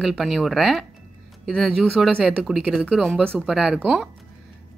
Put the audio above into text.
பண்ணி விட்றேன். இது ஜூஸோடு சேர்த்து குடிக்கிறதுக்கு ரொம்ப சூப்பராக இருக்கும்.